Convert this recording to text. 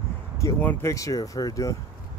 Get one picture of her doing.